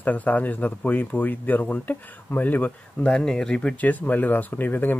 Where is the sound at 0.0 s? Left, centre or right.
Left.